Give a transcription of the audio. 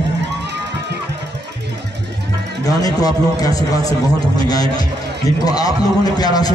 गाने तो आप लोगों के आशीर्वाद से बहुत हमने गाए, जिनको आप लोगों ने प्यार।